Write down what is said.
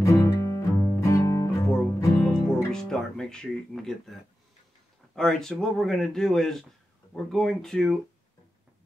Before we start, make sure you can get that. All right, so what we're going to do is we're going to